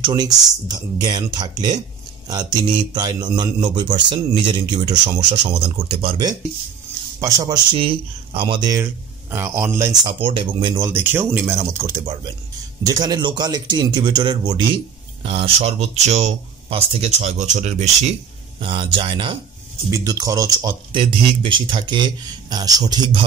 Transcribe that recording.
Electronics জ্ঞান থাকলে তিনি প্রায় 90% নিজের ইনকিউবেটর সমস্যা সমাধান করতে পারবে। পাশাপাশি আমাদের অনলাইন সাপোর্ট এবং ম্যানুয়াল দেখেও উনি মেরামত করতে পারবেন। যেখানে লোকাল একটি ইনকিউবেটরের বডি সর্বোচ্চ 5 থেকে 6 বছরের বেশি যায় না, বিদ্যুৎ খরচ অত্যধিক বেশি থাকে, সঠিকভাবে।